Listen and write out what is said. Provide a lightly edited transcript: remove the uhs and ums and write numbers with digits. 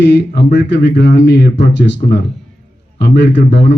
అంబేద్కర్ విగ్రహాన్ని ఏర్పాటు చేసుకున్నారు. అంబేద్కర్ భవనం.